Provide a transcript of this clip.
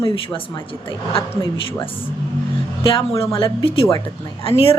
आत्मविश्वास माझी ताई, आत्मविश्वास. त्यामुळं मला भीती वाटत नाही. आणि.